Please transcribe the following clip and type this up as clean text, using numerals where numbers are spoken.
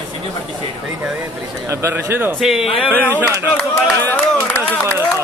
Señor parrillero. Feliz Navidad y feliz año ¿El parrillero? Sí, un aplauso para el asador. Un aplauso para el asador.